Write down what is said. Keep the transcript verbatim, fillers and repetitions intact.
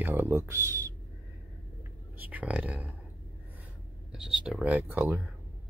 How it looks. Let's try to, this is the red color.